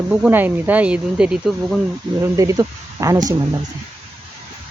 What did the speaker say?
무근아입니다. 이 눈대리도 묵은 눈대리도 10,000원씩 만나보세요.